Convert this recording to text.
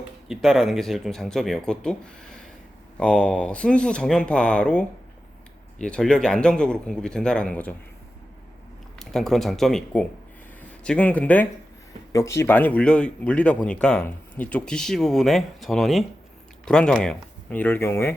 있다라는 게 제일 좀 장점이에요. 그것도 순수 정현파로 전력이 안정적으로 공급이 된다라는 거죠. 일단 그런 장점이 있고, 지금 근데 역시 많이 물리다 보니까 이쪽 DC 부분의 전원이 불안정해요. 이럴 경우에.